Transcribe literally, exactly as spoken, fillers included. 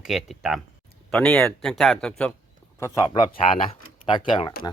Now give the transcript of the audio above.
เคติดตาม ตอนนี้ช่างชาติทดสอบทดสอบรอบช้านะตาเครื่องละนะ